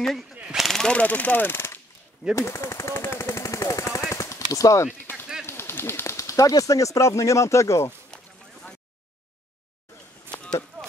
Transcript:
Nie... Dobra, dostałem. Nie widzę. Dostałem. Tak jestem niesprawny, nie mam tego.